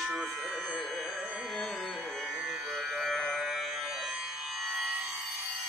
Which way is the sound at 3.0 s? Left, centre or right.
Centre.